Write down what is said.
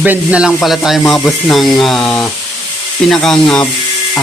Bend na lang pala tayo, mga boss, ng pinakang